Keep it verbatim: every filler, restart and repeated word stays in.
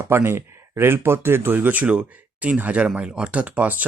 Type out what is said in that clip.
জাপানে রেলপথের দৈর্ঘ্য ছিল তিন হাজার মাইল, অর্থাৎ পাঁচ।